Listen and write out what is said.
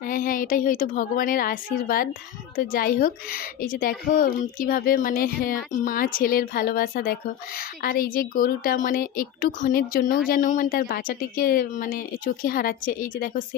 হ্যাঁ হ্যাঁ, এটাই হয়তো ভগবানের আশীর্বাদ। তো যাই হোক, এই যে দেখো কিভাবে মানে মা ছেলের ভালোবাসা দেখো। আর এই যে গরুটা মানে একটুক্ষণের জন্যও যেন মানে তার বাচ্চাটিকে মানে চোখে হারাচ্ছে। এই যে দেখো।